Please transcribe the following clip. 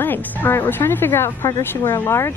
Legs. All right, we're trying to figure out if Parker should wear a large